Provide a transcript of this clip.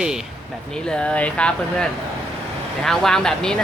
แบบนี้เลยครับเพื่อนๆนะฮะวางแบบนี้นะ